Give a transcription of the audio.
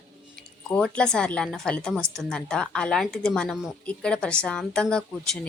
కోట్ల సార్లు అన్న ఫలితం వస్తుందంట. అలాంటిది మనము ఇక్కడ ప్రశాంతంగా కూర్చుని.